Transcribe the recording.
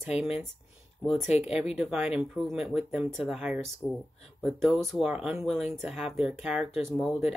Attainments will take every divine improvement with them to the higher school. But those who are unwilling to have their characters molded